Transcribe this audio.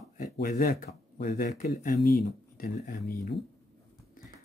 وذاك الأمين. إذا الأمين.